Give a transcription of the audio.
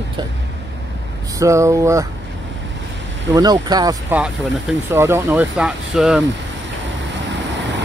So there were no cars parked or anything, so I don't know if that's